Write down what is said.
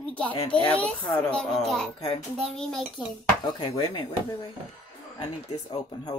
We got and this, avocado oil, okay? And then we making. Okay, wait a minute, wait, wait, wait. I need this open. Hold.